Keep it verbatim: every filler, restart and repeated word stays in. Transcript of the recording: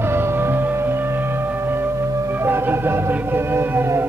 Fragile decay.